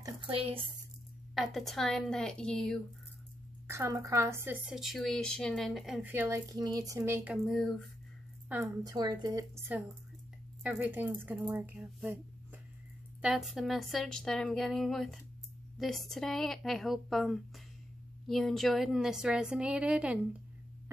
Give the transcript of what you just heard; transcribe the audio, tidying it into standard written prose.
The place at the time that you come across this situation and feel like you need to make a move towards it. So everything's going to work out. But that's the message that I'm getting with this today. I hope you enjoyed and this resonated, and